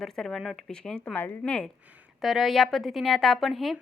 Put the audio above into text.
सर्व नोटिफिकेशन तुम्हाला मिळेल. तर या पद्धतीने आता आपण हे.